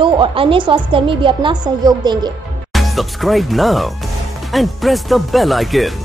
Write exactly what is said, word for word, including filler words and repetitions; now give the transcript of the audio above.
और अन्य स्वास्थ्यकर्मी भी अपना सहयोग देंगे। Subscribe now and press the bell icon.